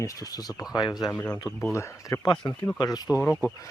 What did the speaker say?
Повністю все запахаю в землю. Тут були три пасинки. Ну, кажу, з того року.